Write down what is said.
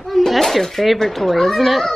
That's your favorite toy, isn't it?